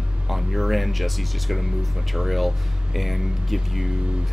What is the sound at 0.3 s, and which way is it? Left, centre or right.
Speech, centre.